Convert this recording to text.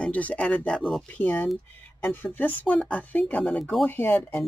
And just added that little pin. And for this one, I think I'm going to go ahead and